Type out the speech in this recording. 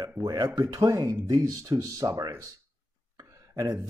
Between these two subarrays. And